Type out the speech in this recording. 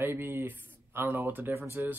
Maybe, I don't know what the difference is.